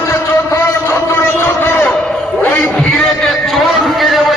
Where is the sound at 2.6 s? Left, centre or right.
Centre.